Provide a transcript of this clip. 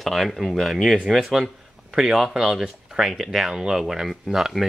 Time, and when I'm using this one, pretty often I'll just crank it down low when I'm not